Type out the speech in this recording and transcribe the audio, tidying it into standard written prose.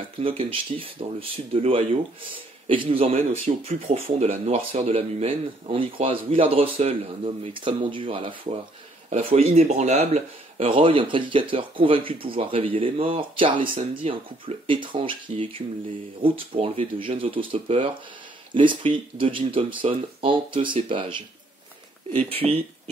Knochenstift, dans le sud de l'Ohio, et qui nous emmène aussi au plus profond de la noirceur de l'âme humaine. On y croise Willard Russell, un homme extrêmement dur, à la fois inébranlable, Roy, un prédicateur convaincu de pouvoir réveiller les morts, Carl et Sandy, un couple étrange qui écume les routes pour enlever de jeunes autostoppeurs. L'esprit de Jim Thompson hante ces pages. Et puis,